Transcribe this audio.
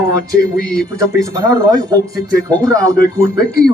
เทวีประจำปี 2567 ของเราโดยคุณเบกกี้